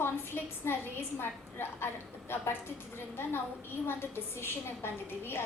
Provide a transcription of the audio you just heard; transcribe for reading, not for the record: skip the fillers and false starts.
ಕಾನ್ಫ್ಲಿಕ್ಟ್ಸ್ನ race ಬರ್ತಿದ್ದರಿಂದ ನಾವು ಈ ಒಂದು ಡಿಸಿಷನ್ಗೆ ಬಂದಿದ್ದೀವಿ.